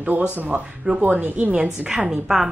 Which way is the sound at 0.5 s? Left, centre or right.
Right.